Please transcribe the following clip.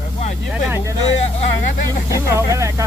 ว่ายิ้มไม่ถูกเลยอ่ะว่างั้นนะ ยิ้มออกกันแหละ